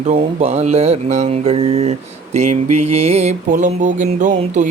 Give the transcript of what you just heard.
பாலர் நாங்கள் தேம்பியே புலம்புகின்றோம்.